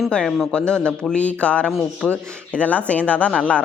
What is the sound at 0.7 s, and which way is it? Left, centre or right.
A woman's voice, centre.